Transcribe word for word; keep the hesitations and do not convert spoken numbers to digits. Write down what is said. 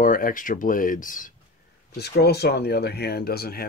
Extra blades. The scroll saw, on the other hand, doesn't have